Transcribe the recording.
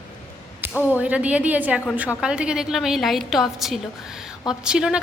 ও এটা দিয়ে দিয়েছে এখন। সকাল থেকে দেখলাম এই লাইটটা অফ ছিল, অফ ছিল না।